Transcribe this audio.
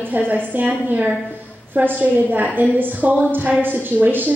Because I stand here frustrated that in this whole entire situation,